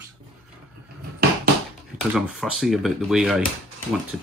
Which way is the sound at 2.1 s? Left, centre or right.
Centre.